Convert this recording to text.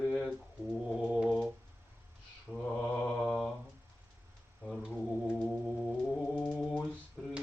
Коша. Русь.